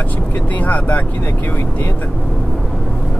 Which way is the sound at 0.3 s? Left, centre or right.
Left.